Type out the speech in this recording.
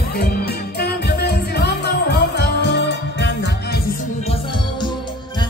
เก่งงานจะเป็นสิหอมเอาหอมเอางานหนักไอ้สิสู้บ่เศร้างาน